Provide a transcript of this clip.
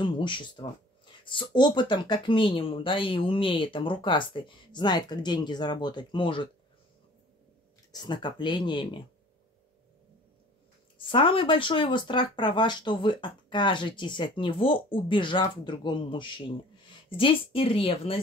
Имуществом, с опытом как минимум, да, и умеет, там, рукастый, знает, как деньги заработать, может, с накоплениями. Самый большой его страх про вас, что вы откажетесь от него, убежав к другому мужчине. Здесь и ревность.